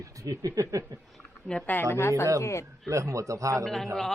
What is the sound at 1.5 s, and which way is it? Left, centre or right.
Speech, centre.